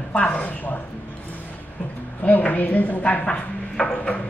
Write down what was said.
话都不说了，所以我们也认真干饭。